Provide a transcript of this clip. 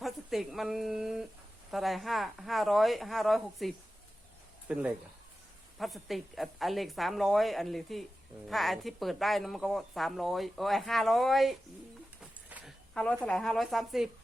พลาสติกมันเท่าไหร่500 560 เป็นเหล็กอะ พลาสติกอ่ะอันเหล็ก300อันเหล็กที่ ถ้าอันที่เปิดได้นะมันก็300โอ้ย500 500เท่าไหร่530